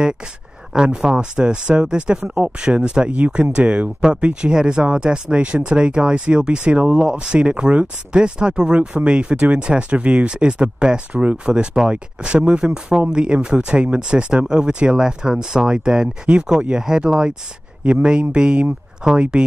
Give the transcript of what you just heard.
X and faster. So there's different options that you can do. But Beachy Head is our destination today, guys. You'll be seeing a lot of scenic routes. This type of route for me for doing test reviews is the best route for this bike. So moving from the infotainment system over to your left hand side, then you've got your headlights, your main beam, high beam.